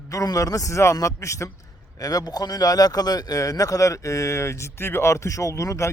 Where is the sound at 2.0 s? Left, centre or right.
Left.